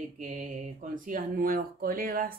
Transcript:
Que consigas nuevos colegas.